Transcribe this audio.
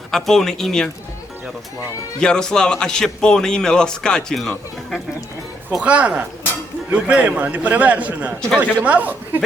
А повне ім'я? Ярослава. Ярослава, а ще повне ім'я ласкательно. Кохана, любима, неперевершена. Що, ще мало?